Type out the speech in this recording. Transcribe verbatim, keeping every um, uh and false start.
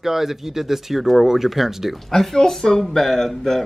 Guys, if you did this to your door, what would your parents do? I feel so bad that